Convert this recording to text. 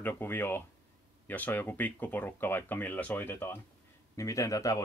Kuvioa, jos on joku pikkuporukka vaikka millä soitetaan, niin miten tätä voi